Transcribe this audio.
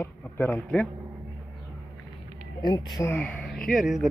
apparently. And here is the